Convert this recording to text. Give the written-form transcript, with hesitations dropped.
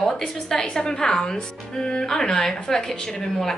This was £37. I don't know. I feel like it should have been more like